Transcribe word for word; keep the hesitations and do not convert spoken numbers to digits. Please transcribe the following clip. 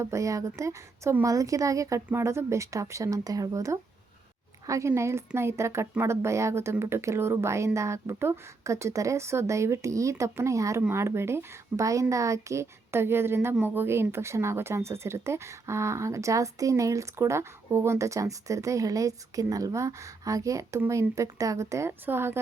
ಭಯ ಆಗುತ್ತೆ. So ಮಲಗಿದಾಗೆ cut ಮಾಡೋದು ಬೆಸ್ಟ್ ಆಪ್ಷನ್ ಅಂತ ಹೇಳ್ಬೋದು. ಹಾಗೆ ನೈಲ್ಸ್ನ ಈ ಥರ ಕಟ್ ಮಾಡೋದು ಭಯ ಆಗುತ್ತೆ ಅಂದ್ಬಿಟ್ಟು ಕೆಲವರು ಬಾಯಿಂದ ಹಾಕ್ಬಿಟ್ಟು ಕಚ್ಚುತ್ತಾರೆ. ಸೊ ದಯವಿಟ್ಟು ಈ ತಪ್ಪನ್ನ ಯಾರು ಮಾಡಬೇಡಿ. ಬಾಯಿಂದ ಹಾಕಿ ತೆಗೆಯೋದ್ರಿಂದ ಮಗುಗೆ ಇನ್ಫೆಕ್ಷನ್ ಆಗೋ ಚಾನ್ಸಸ್ ಇರುತ್ತೆ. ಜಾಸ್ತಿ ನೈಲ್ಸ್ ಕೂಡ ಹೋಗುವಂಥ ಚಾನ್ಸಸ್ ಇರುತ್ತೆ. ಎಳೆ ಸ್ಕಿನ್ ಅಲ್ವಾ, ಹಾಗೆ ತುಂಬ ಇನ್ಫೆಕ್ಟ್ ಆಗುತ್ತೆ. ಸೊ ಹಾಗಾಗಿ.